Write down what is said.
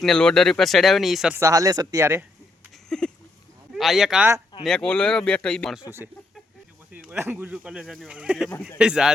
ને લોડર ઉપર ચડાવે ને એ સરસા હાલે છે અત્યારે. આ એક આ ને એક ઓલો એરો બેઠો, ઈ માણસું છે. પછી.